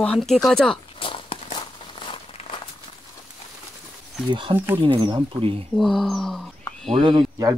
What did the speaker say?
함께 가자. 이게 한 뿌리네, 그냥 한 뿌리. 와. 원래는 얇은.